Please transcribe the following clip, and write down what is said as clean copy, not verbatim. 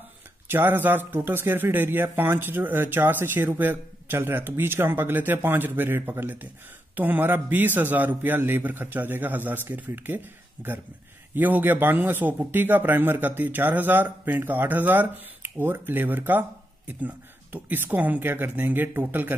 4000 total square feet area है, 4 से 6 रुपए चल रहा है, तो बीच का हम पकड़ लेते हैं 5 रुपए रेट पकड़ लेते हैं, तो हमारा 20,000 रुपया लेबर खर्चा आ जाएगा 1000 स्क्वायर फीट के घर में। ये हो गया 9200 पुट्टी का, प्राइमर का 4000, पेंट का 8000 और लेबर का इतना। तो इसको हम क्या कर देंगे, टोटल कर।